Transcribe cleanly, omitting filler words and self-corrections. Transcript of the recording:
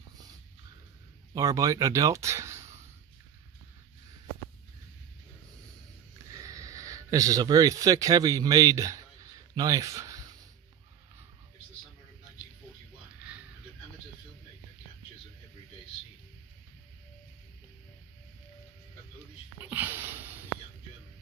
Arbite Adult. This is a very thick, heavy made knife. It's the summer of 1941, and an amateur filmmaker captures an everyday scene. A Polish forced laborer and a young German.